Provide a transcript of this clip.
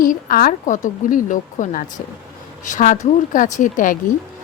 আর কতকগুলি লক্ষণ আছে। সাধুর কাছে ত্যাগী।